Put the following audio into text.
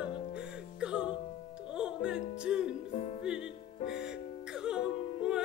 Quand on est une fille comme moi.